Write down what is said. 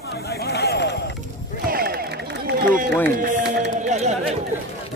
2 points.